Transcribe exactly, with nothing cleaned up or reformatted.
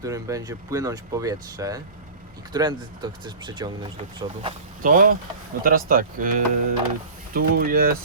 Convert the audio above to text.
Którym będzie płynąć powietrze. I którędy to chcesz przeciągnąć do przodu? To, no teraz tak, yy, tu jest.